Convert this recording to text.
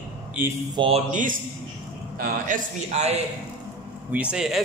If for this SVI, we say